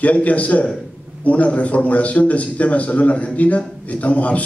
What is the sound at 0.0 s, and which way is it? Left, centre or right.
A man's voice, left.